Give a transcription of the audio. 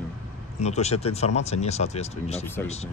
Ну, то есть эта информация не соответствует действительности. Абсолютно.